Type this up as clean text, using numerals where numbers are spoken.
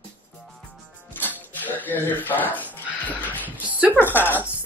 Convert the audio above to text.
Did I get here fast? Super fast.